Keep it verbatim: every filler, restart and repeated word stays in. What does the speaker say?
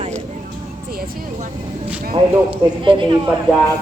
เสียชื่อวัด ให้ลูกศิษย์ได้มีปัญญา